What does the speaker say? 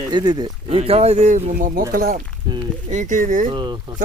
ఇది ఇంకా ఇది మొక్కల, ఇంకా ఇది.